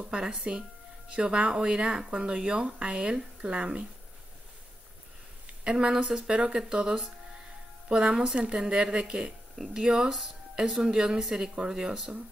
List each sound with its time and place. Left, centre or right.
0.0 s speech: centre
5.5 s a sound: right
5.9 s speech: centre